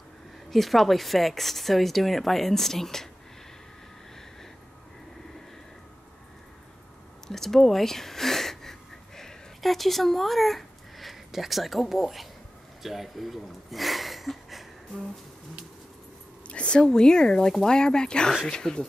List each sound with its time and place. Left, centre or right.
0.5 s speech: centre
7.2 s a sound: centre
12.8 s speech: centre
16.4 s speech: left